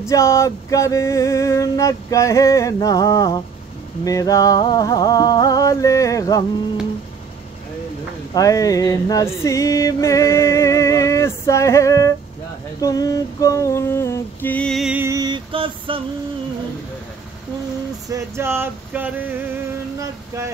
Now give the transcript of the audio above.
जाकर न कहना मेरा हाल गम, ऐ नसीमे सहर तुमको उनकी कसम, उनसे जाकर न कह।